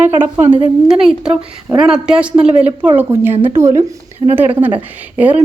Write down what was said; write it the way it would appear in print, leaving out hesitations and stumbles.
കിടപ്പാണ്. ഇതെങ്ങനെ ഇത്ര അവരാണ് അത്യാവശ്യം നല്ല വലുപ്പമുള്ള കുഞ്ഞ്, എന്നിട്ട് പോലും അതിനകത്ത് കിടക്കുന്നുണ്ട്. ഏറെ.